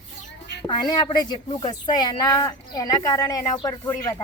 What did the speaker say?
આને આપણે જેટલું ઘસશે એના કારણે એના ઉપર થોડી વધારે.